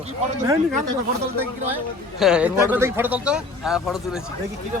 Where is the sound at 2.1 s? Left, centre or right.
Centre.